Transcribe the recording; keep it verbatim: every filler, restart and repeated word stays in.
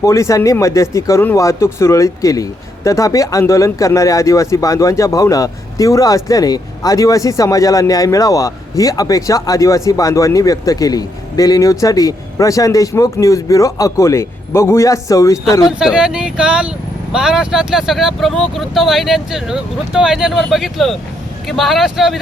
पोलिसांनी मध्यस्थी करून वाहतूक सुरळीत केली. तथापि आंदोलन करणाऱ्या आदिवासी बांधवांच्या भावना तीव्र असल्याने आदिवासी समाजाला न्याय मिळावा ही अपेक्षा आदिवासी बांधवांनी व्यक्त केली. डेली न्यूजसाठी प्रशांत देशमुख, न्यूज ब्युरो, अकोले. बघूया सविस्तर आपण वृत्त. सगळ्यांनी काल महाराष्ट्रातल्या सगळ्या प्रमुख वृत्तवाहिन्यांचे वृत्तवाहिन्यांवर बघितलं की महाराष्ट्र.